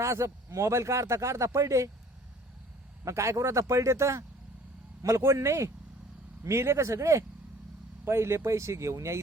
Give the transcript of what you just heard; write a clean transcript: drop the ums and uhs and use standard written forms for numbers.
असं मोबाईल काढता काढता पडले. मग काय करू आता? पडले तर मला कोण नाही, मेले का सगळे? पहिले पैसे घेऊन या.